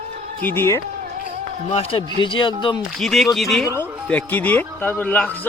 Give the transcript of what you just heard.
কি দিয়ে? মাছটা ভেজে একদম কি দিয়ে, কি দিয়ে, কি দিয়ে? তারপর লাক্স।